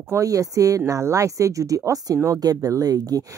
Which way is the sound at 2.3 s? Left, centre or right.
Right.